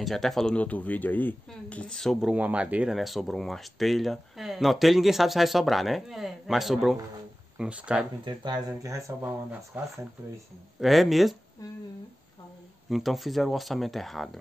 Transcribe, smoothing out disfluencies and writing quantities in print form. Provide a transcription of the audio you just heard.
A gente até falou no outro vídeo aí que sobrou uma madeira, né? Sobrou umas telhas. É. Não, telha ninguém sabe se vai sobrar, né? É, mas sobrou uns caras. O carpinteiro tá dizendo que vai sobrar uma das 400 por aí sim. É mesmo? Uhum. Então fizeram o orçamento errado.